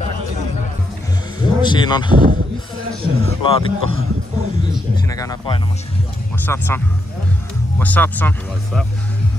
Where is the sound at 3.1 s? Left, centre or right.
Centre.